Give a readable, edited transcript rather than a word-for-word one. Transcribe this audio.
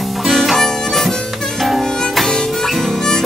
(no speech)